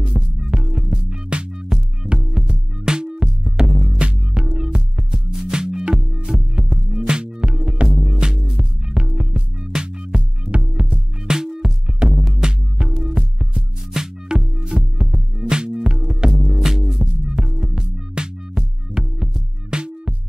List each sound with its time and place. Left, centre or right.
0.4 s music: centre
1.7 s music: centre
19.7 s music: right